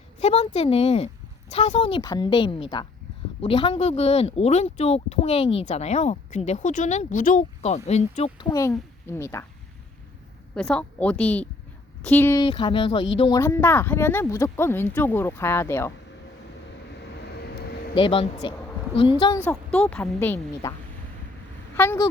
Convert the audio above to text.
세 번째는 차선이 반대입니다. 우리 한국은 오른쪽 통행이잖아요. 근데 호주는 무조건 왼쪽 통행입니다. 그래서 어디 길 가면서 이동을 한다 하면은 무조건 왼쪽으로 가야 돼요. 네 번째, 운전석도 반대입니다. 한국